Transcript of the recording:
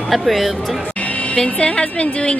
Approved. Vincent has been doing